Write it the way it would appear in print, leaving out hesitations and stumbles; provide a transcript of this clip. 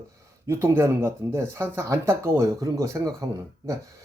유통되는 것 같은데 항상 안타까워요. 그런 거 생각하면은. 그러니까.